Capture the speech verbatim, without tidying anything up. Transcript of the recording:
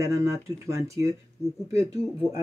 Ananas tout entier. Vous coupez tout vos.